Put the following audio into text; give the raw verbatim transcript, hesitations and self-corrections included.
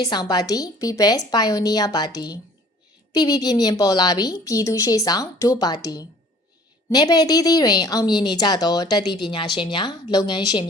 ဆောင်ပါတီ People's Pioneer Party ပီပီပြင်ပြင်ပေါ်လာပြီးပြည်သူရှေ့ဆောင်ဒို့ပါတီနယ်ပယ်သီးသီးတွင်အောင်မြင်နေကြသောတတ်သိပညာရှင်များလုပ်ငန်းရှင်။